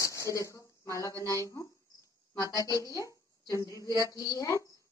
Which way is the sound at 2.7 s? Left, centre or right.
Left.